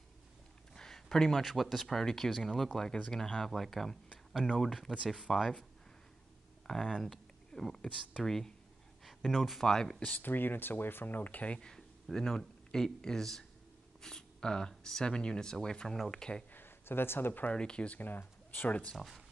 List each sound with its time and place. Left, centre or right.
0.7 s a sound: centre
1.4 s speech: centre
6.7 s speech: centre
10.1 s speech: left
11.7 s a man's voice: centre
16.5 s a sound: left
17.5 s speech: centre
18.9 s speech: centre